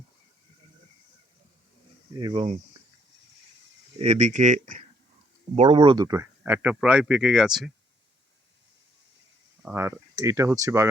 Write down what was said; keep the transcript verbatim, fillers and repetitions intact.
এবং এদিকে বড় বড় দুটো, একটা প্রায় পেকে গেছে। আর এটা হচ্ছে বাগান।